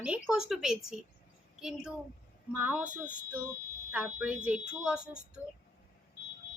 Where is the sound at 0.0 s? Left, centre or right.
Centre.